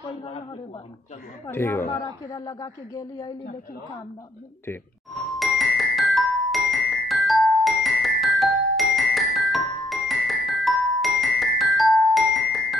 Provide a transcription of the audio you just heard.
कोई नहीं हरे वाला। ठीक बा। भाड़ा किराया लगा के गेली अइली, लेकिन काम ना भेल। ठीक।